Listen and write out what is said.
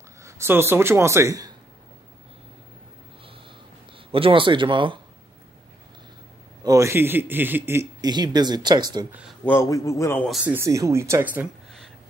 So what you want to say? What you want to say, Jamal? Oh, he busy texting. Well, we don't want to see who he texting.